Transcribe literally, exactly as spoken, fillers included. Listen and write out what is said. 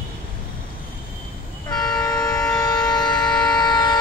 (no speech)